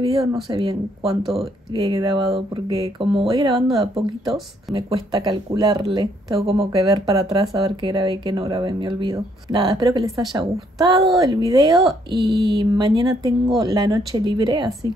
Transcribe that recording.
Video no sé bien cuánto he grabado porque como voy grabando de a poquitos me cuesta calcularle. Tengo como que ver para atrás a ver qué grabé y qué no grabé, me olvido. Nada, espero que les haya gustado el video y mañana tengo la noche libre, así.